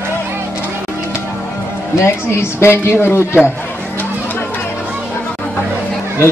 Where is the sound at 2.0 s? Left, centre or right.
Left.